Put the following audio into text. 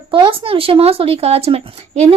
Personal விஷயமா சொல்லி கலாய்ச்ச மாதிரி என்ன.